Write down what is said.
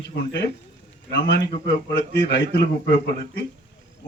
గ్రామానికి ఉపయోగపడుద్ది, రైతులకు ఉపయోగపడుద్ది.